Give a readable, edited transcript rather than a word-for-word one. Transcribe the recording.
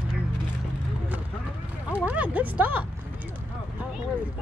All right, good stop. I don't know where.